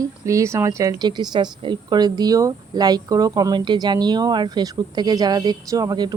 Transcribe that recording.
Please আমার চ্যানেলটি একটি সাবস্ক্রাইব করে দিও, লাইক করো, কমেন্টে জানিও। আর ফেসবুক থেকে যারা দেখছো আমাকে একটু।